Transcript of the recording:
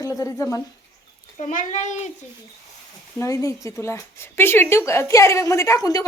तरी जमन. पण मला नाही यायची ती. नळी न्यायची तुला. पिशवीत देऊ, कॅरी बॅग मध्ये टाकून देऊ.